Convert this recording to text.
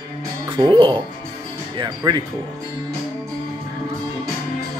Cool. Yeah, pretty cool.